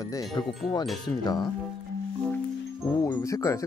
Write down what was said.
근데 결국 뽑아냈습니다. 오, 여기 색깔.